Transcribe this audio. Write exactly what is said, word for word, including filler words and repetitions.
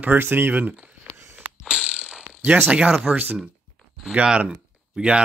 Person even. Yes, I got a person. We got him. We got